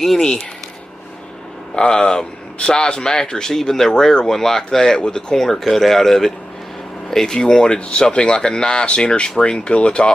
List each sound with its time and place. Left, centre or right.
1.8 s speech: left
5.4 s speech: centre; by 10.1 s left